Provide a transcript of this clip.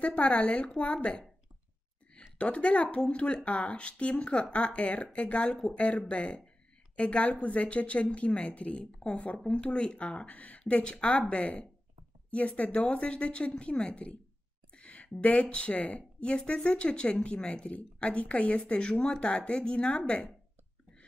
Paralel cu AB. Tot de la punctul A știm că AR egal cu RB egal cu 10 cm, conform punctului A, deci AB este 20 de centimetri. DC este 10 cm, adică este jumătate din AB.